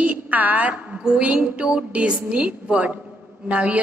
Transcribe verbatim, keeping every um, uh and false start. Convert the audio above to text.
Are going to Disney World. Now.